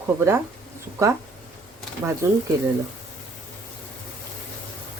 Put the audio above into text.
खोबरा सुका भाजून केलेलं.